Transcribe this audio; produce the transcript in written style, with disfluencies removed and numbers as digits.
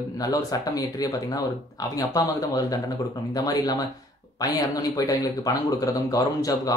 நல்ல ஒரு சட்டம் இயற்றியே பார்த்தீங்கன்னா ஒரு அவங்க அப்பா அம்மாவுக்கு தான் முதல் தண்டனை கொடுக்கணும். இந்த மாதிரி இல்லாமல் பையன் இறந்தோடனே போயிட்டு அவங்களுக்கு பணம் கொடுக்குறதும் கவர்மெண்ட் ஜாபுக்கு.